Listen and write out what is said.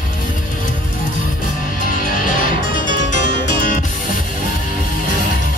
(no speech)